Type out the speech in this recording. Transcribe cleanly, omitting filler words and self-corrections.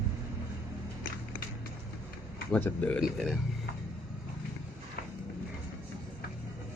ว่าจะเดินไปนะ